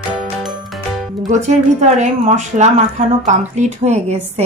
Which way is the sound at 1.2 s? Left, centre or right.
Right.